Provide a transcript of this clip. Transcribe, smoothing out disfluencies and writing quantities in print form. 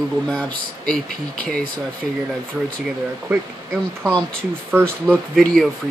Google Maps APK, so I figured I'd throw together a quick impromptu first look video for